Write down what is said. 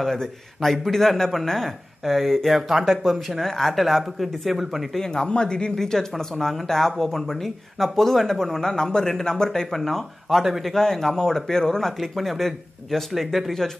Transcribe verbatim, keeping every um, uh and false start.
ஆகாது. நான் இப்படி தான் என்ன பண்ணேன், என் கான்டாக்ட் பெர்மிஷனை ஏர்டெல் ஆப்புக்கு டிசேபிள் பண்ணிவிட்டு எங்கள் அம்மா திடீர்னு ரீசார்ஜ் பண்ண சொன்னாங்கன்ட்டு ஆப் ஓப்பன் பண்ணி, நான் பொதுவாக என்ன பண்ணுவேன்னா நம்பர் ரெண்டு நம்பர் டைப் பண்ணால் ஆட்டோமேட்டிக்காக எங்கள் அம்மாவோட பேர் வரும். நான் கிளிக் பண்ணி அப்படியே just like that recharge.